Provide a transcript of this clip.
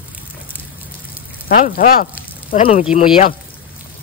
Không, thấy không? Có thấy mùi gì không?